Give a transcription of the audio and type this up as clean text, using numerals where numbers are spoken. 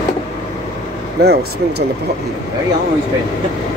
No, spins on the bottom. Very on, spin.